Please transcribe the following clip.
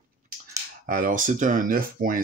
Alors, c'est un 9.5.